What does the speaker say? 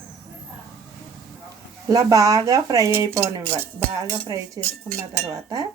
ఇలా బాగా ఫ్రై అయిపోనివ్వాలి. బాగా ఫ్రై చేసుకున్న తర్వాత.